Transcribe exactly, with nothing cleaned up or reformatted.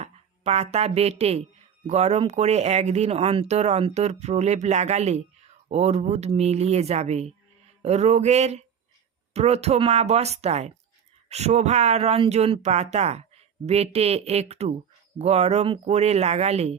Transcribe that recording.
পাতা বেটে গরম করে একদিন অন্তর অন্তর প্রলেপ লাগালে অর্বুদ মিলিয়ে যাবে। রোগের প্রথমাবস্থায় শোভারঞ্জন পাতা বেটে একটু গরম করে লাগালে।